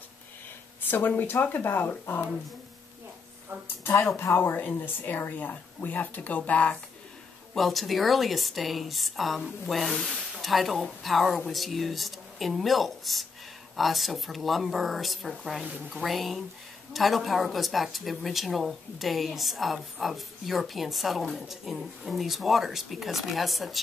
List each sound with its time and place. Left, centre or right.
0.8 s speech: left
3.6 s speech: left
4.4 s speech: left
7.5 s speech: centre